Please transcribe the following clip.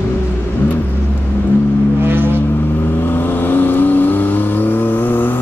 (no speech)